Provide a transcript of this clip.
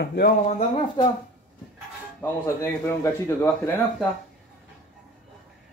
Le vamos a mandar nafta. Vamos a tener que esperar un cachito que baje la nafta.